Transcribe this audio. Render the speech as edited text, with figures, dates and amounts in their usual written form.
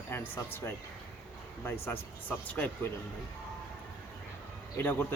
And subscribe ভাই, subscribe করেন ভাই, এটা করতে।